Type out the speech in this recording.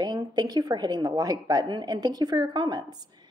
Thank you for hitting the like button, and thank you for your comments.